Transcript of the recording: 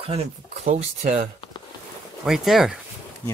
kind of close to right there.